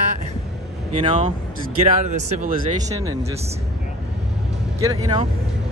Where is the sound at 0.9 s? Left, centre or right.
Centre.